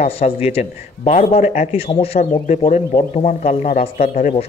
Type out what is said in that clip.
আশ্বাস দিয়েছেন। বারবার একই সমস্যার মধ্যে পড়েন বর্ধমান কালনা রাস্তার ধারে।